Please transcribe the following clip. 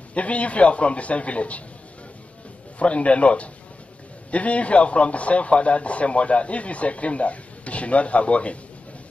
Even if you are from the same village, from the north, even if you are from the same father, the same mother, if he's a criminal, you should not harbor him.